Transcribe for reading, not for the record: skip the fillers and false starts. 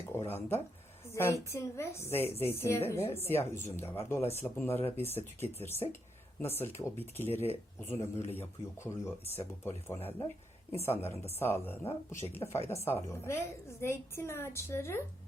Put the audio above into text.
Oranda zeytin ve zeytinde ve siyah üzümde var. Dolayısıyla bunları biz de tüketirsek nasıl ki o bitkileri uzun ömürlü yapıyor, koruyor ise bu polifenoller insanların da sağlığına bu şekilde fayda sağlıyorlar. Ve zeytin ağaçları.